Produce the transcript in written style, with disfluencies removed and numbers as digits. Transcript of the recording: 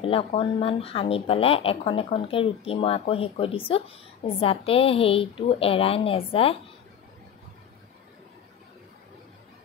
পেলাই অকণমান সানি পেলাই এখন এখনকৈ ৰুটি মই আকৌ হেৰি কৰি দিছোঁ, যাতে হেৰিটো এৰাই নাযায়।